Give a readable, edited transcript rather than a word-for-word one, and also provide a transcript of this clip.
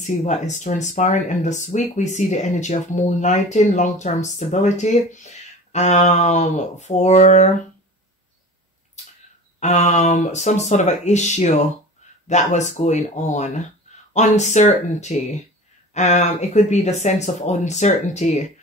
See what is transpiring in this week. We see the energy of moonlighting, long-term stability, for some sort of an issue that was going on. Uncertainty. It could be the sense of uncertainty.